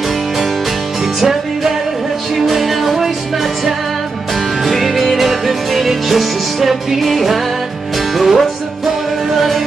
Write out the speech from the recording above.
You tell me that it hurts you when I waste my time, living every minute just a step behind. But what's the point of running?